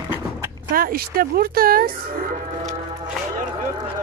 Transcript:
Ha işte burada.